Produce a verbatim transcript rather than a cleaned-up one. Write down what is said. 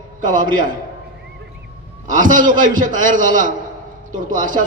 का बाबरी आहे, असा जो काही विषय तयार झाला तर तो अशा.